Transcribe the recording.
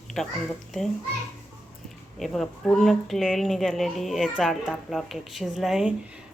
टाकून बघते. हे बघा, पूर्ण क्लेल निघालेली. याचा अर्थ आपला केक शिजला आहे.